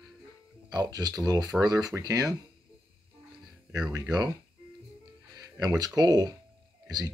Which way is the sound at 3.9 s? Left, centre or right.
Right.